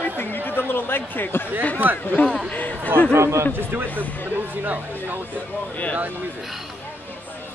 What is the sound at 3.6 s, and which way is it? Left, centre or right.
Speech, right.